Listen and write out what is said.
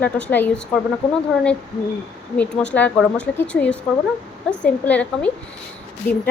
টশলা use করবো না, কোনো ধরনের মিট মশলা, গরম মশলা কিছু ইউজ করবো না, বাস সিম্পল এরকমই ডিমটা।